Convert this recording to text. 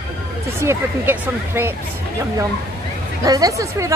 To see if we can get some crepes. Yum yum. Now this is where